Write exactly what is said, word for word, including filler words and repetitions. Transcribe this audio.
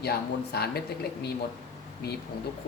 อย่างมวลสารเม็ดเล็ก ๆ มีหมด มีผงทุก